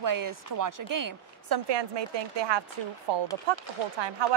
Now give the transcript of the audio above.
Way is to watch a game. Some fans may think they have to follow the puck the whole time. However,